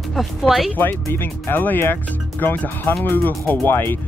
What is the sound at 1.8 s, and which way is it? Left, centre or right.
Speech, left.